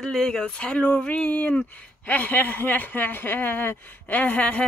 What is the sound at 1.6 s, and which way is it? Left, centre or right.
Speech, left.